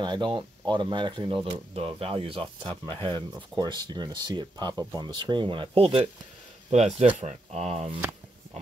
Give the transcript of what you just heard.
I don't automatically know the values off the top of my head. Of course, you're going to see it pop up on the screen when I pulled it, but that's different. I'm